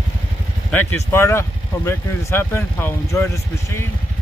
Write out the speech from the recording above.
Thank you, Sparta, for making this happen. I'll enjoy this machine.